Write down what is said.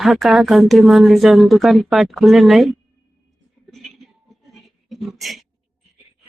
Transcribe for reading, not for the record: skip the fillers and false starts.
ফাঁকা, কিন্তু মানুষজন দোকানপাট খুলে নাই।